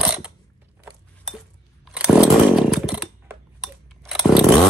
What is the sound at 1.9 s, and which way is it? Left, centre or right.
Chainsaw, centre.